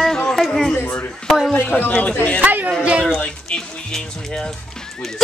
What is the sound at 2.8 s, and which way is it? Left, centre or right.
Speech, right.